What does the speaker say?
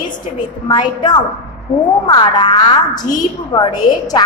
With my tongue. હું મારા જીભ વડે.